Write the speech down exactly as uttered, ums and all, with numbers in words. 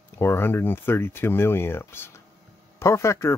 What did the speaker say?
or one hundred thirty-two milliamps. Power factor.